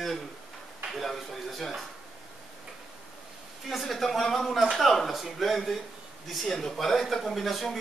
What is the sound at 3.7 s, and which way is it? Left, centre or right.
Speech, centre.